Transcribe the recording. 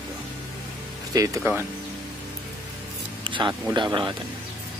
Seperti itu kawan. Sangat mudah perawatannya.